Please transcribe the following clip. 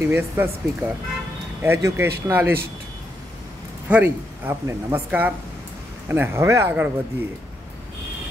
Motivational speaker, એજ્યુકેશનાલિસ્ટ. ફરી આપને નમસ્કાર અને હવે આગળ વધીએ.